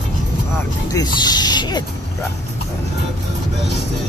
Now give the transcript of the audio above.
Fuck this shit, bruh.